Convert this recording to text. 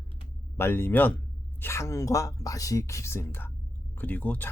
말리면 향과 맛이 깊습니다. 그리고